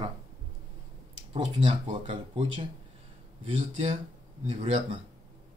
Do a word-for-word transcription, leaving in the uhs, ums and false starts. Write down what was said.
Просто няма какво да кажа повече. Виждате я, невероятна.